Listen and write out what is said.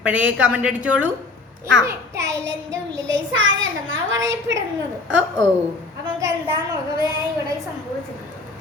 അപ്പോഴേ കമന്റ് അടിച്ചോളൂ. ഈ മിഠായിലിന്റെ ഉള്ളിൽ ഈ സാധനം ഉണ്ടെന്നാണ് പറയപ്പെടുന്നത്. ഓ ഓ. അപ്പൊ നമുക്ക് എന്താ നോക്കാം. ഞാൻ ഇവിടെ ഈ സംഭവം വെച്ചിട്ടുണ്ട്.